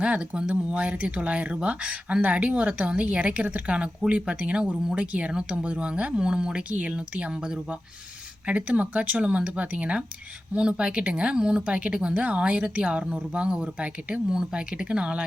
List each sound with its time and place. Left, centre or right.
0.0 s speech: right